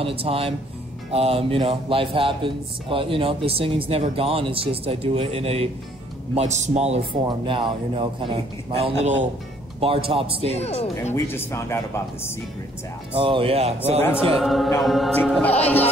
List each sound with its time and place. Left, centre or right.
0.0 s speech: right
10.5 s speech: left
11.1 s speech: centre
13.1 s speech: right
14.3 s music: centre